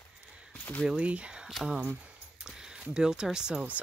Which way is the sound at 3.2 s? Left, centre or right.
Centre.